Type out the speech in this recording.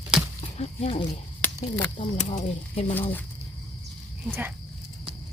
หักยากเลยเห็นบักต้มแล้วเอาเองเห็นมาน้อง นี่จ้ะ